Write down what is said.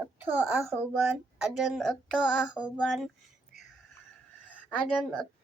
অর্থ আহ্বান। আজান অর্থ আহ্বান। আজান।